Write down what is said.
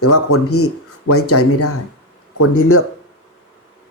แต่ว่าคนที่ไว้ใจไม่ได้ คนที่เลือก